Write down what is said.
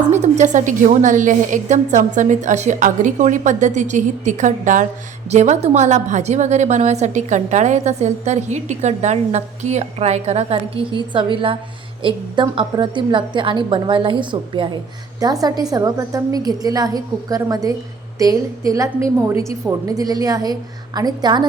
आज मी तुमच्यासाठी घेऊन आलेली आहे एकदम चमचमीत अशी आगरी कोळी पद्धतीची ही तिखट डाळ. जेव्हा तुम्हाला भाजी वगैरे बनवायसाठी कंटाळा येत असेल तर ही तिखट डाळ नक्की ट्राय करा, कारण की ही चवीला एकदम अप्रतिम लागते आणि बनवायलाही सोपी आहे. त्यासाठी सर्वप्रथम मी घेतलेलं आहे कुकरमध्ये तेल. तेलात मी मोहरीची फोडणी दिलेली आहे आणि त्यानंतर.